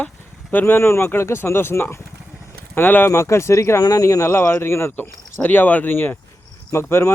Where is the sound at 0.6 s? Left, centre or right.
Left.